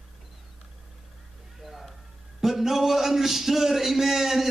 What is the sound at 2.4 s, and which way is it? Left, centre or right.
A man's voice, centre.